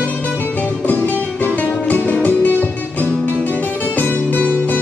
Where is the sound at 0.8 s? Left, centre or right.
Left.